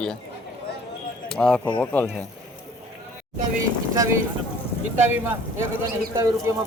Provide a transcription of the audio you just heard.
આ આખો વકલ છે. 27, 28, 27માં 1027 રૂપિયામાં.